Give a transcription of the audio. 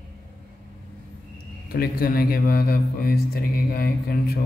Click करने के बाद आपको इस तरीके का आइकन शो।